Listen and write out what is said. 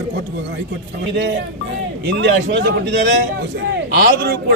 High court. ಇದೆ, ಹಿಂದೆ ಆಶ್ವಾಸ ಕೊಟ್ಟಿದ್ದಾರೆ, ಆದರೂ ಕೂಡ.